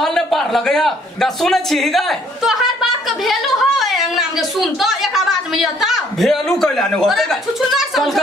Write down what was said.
ने पार लगैया गा सुनै छी गाय। तोहर बात के भेलू हो अंगना में जे सुन तो एक आवाज में यता भेलू कैला ने होतै। छुछु ना।